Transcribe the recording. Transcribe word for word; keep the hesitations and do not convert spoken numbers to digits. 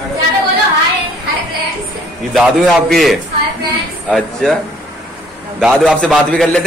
बोलो हाय hi friends. ये दादू है आपके? Hi friends. अच्छा, दादू आपसे बात भी कर लेते।